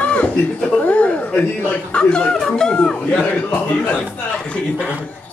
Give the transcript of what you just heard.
You totally right. And he like is like cool. Yeah, Like, all he's like, yeah.